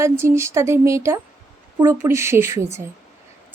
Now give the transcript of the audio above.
জিনিস তাদের মেয়েটা পুরোপুরি শেষ হয়ে যায়।